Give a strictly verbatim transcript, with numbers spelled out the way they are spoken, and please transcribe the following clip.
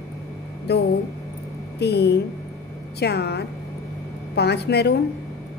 दो, तीन, चार, पांच मैरून।